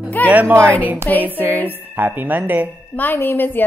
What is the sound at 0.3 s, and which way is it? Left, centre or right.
Speech, right.